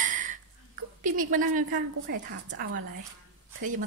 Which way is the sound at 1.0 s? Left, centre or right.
Right.